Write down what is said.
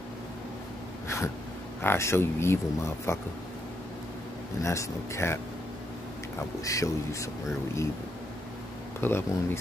I show you evil, motherfucker. And that's no cap. I will show you some real evil. Pull up on me.